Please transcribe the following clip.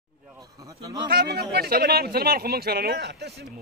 سلمان خو موږ سره نو.